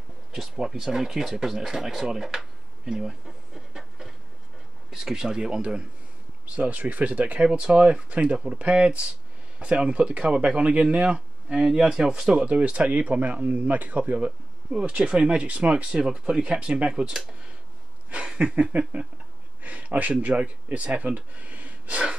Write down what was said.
Just wiping something with a Q-tip, isn't it? It's not that exciting. Anyway, just gives you an idea what I'm doing. So I just refitted that cable tie, cleaned up all the pads. I think I can put the cover back on again now. And the only thing I've still got to do is take the EEPROM out and make a copy of it. Well, let's check for any magic smoke, see if I can put any caps in backwards. I shouldn't joke, it's happened.